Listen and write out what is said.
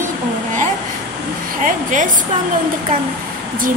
ஓட ட்ரெஸ் வாங்க வந்திருக்காங்க.